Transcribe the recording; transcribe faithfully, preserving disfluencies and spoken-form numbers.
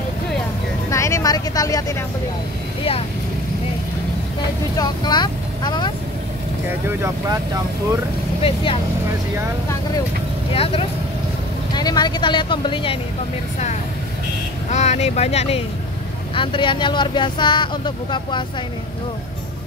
Keju ya. Nah, ini mari kita lihat ini yang beli. Iya. Nih, keju coklat apa, Mas? Keju coklat campur spesial. Spesial. Pisang kriuk. Ya, terus. Nah, ini mari kita lihat pembelinya ini, pemirsa. Ah, nih banyak nih. Antriannya luar biasa untuk buka puasa ini. Tuh.